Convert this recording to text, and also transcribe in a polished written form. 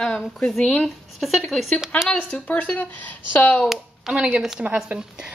cuisine, specifically soup. I'm not a soup person, so I'm going to give this to my husband.